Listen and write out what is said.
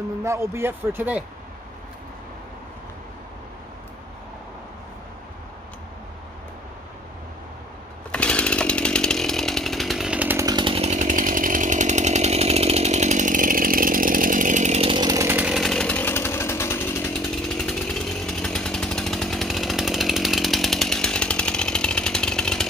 And then that will be it for today.